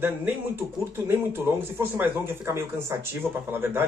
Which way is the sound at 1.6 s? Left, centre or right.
Right.